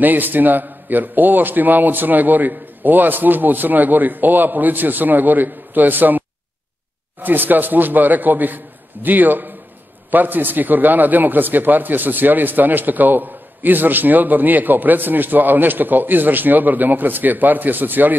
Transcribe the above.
Neistina, jer ovo što imamo u Crnoj Gori, ova služba u Crnoj Gori, ova policija u Crnoj Gori, to je samo partijska služba, rekao bih, dio partijskih organa Demokratske partije socijalista, nešto kao izvršni odbor, nije kao predsedništvo, ali nešto kao izvršni odbor Demokratske partije socijalista.